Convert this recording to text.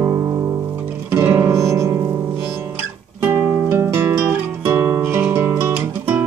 (no speech)